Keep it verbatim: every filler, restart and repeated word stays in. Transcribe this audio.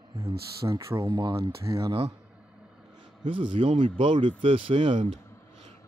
In central Montana. This is the only boat at this end.